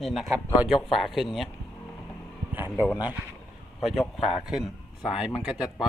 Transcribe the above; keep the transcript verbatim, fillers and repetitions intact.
นี่นะครับ พอยกฝาขึ้นเงี้ย อ่านดูนะ พอยกฝาขึ้น สายมันก็จะปล่อย